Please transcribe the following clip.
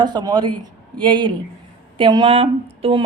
समोर येईल तेव्हा तू.